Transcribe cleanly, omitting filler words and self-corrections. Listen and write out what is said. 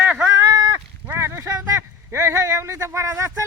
মানুষের এই এমনিতে পারা যাচ্ছে।